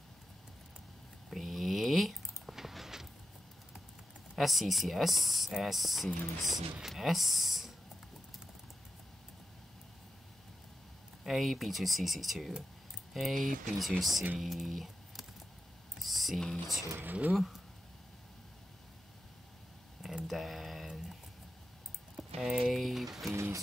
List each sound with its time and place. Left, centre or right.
1.3 s a sound: centre
4.4 s speech: centre
11.2 s speech: centre
14.4 s a sound: centre
17.0 s speech: right
17.3 s speech: centre
20.2 s a sound: centre
22.8 s speech: centre
23.3 s speech: right